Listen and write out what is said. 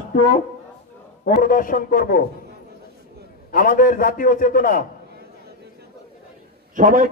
প্রদর্শন করব। আমাদের জাতীয় চেতনা সবাই।